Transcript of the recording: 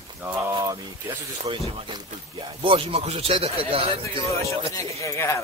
No, mica, adesso si spaventa anche tutto il viaggio. Bosi, ma cosa c'è da cagare? Ho detto che non ho lasciato neanche cagare.